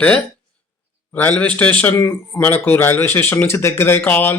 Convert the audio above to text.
అంటే railway station, మనకు railway station నుంచి దగ్గరే కావాలి.